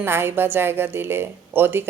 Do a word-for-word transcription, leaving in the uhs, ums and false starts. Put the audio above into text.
নাই বা জায়গা দিলে। অধিক।